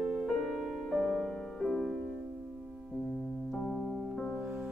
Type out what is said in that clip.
(no speech)